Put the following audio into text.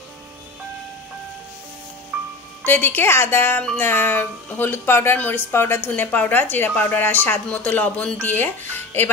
তো এদিকে আদা, হলুদ পাউডার, মরিচ পাউডার, ধনে পাউডার, জিরা পাউডার আর স্বাদ মতো লবণ দিয়ে এবার।